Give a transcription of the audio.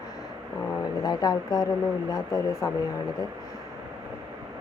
വലുതായിട്ട് ആൾക്കാരൊന്നും ഇല്ലാത്തൊരു സമയമാണിത്.